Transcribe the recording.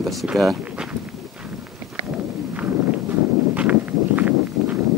Tässä käy.